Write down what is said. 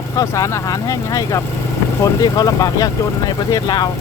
ข้าวสารอาหารแห้งให้กับคนที่เขาลำบากยากจนในประเทศลาว